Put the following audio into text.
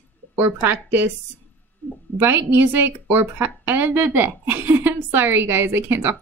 or practice, write music or I'm sorry guys, I can't talk.